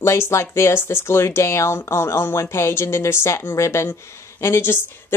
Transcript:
Lace like this that's glued down on one page, and then there's satin ribbon, and there's